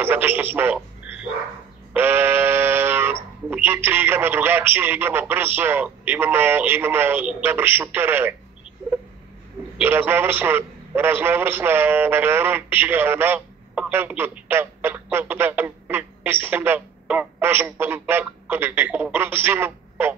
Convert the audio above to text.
Zato što smo hitri, igramo drugačije, igramo brzo, imamo dobre šutere, raznovrsna oružja u napadu, tako da mislim da možemo lako da ih ugrozimo.